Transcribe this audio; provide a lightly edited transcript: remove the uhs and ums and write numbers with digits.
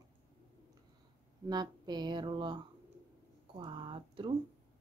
Na pérola 4.